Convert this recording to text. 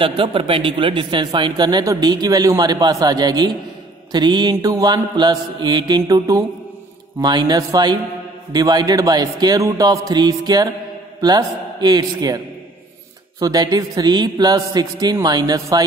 तक perpendicular distance find करना है। तो d की वैल्यू हमारे पास आ जाएगी 3 into 1 plus 8 into 2 minus 5 divided by square root of 3 square plus 8 square. So that is 3 plus 16 minus 5।